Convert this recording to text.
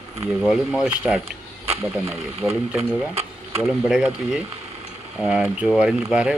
ये वॉल्यूम और start button है, ये वॉल्यूम चेंज होगा, वॉल्यूम बढ़ेगा तो ये जो ऑरेंज बार है।